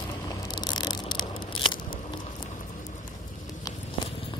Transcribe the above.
(no speech)